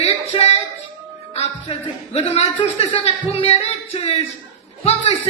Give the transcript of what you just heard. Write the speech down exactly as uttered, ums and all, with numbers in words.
Ryczeć, a przed... Godą, ale cóż ty się tak po mnie ryczysz? Po coś.